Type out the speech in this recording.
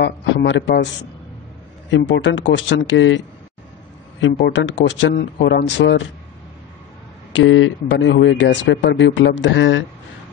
हमारे पास important question और answer के बने हुए गैस पेपर भी उपलब्ध हैं।